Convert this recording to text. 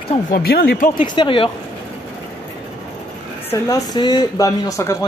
Putain, on voit bien les portes extérieures. Celle-là, c'est 1990.